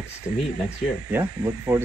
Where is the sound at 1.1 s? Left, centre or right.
Centre.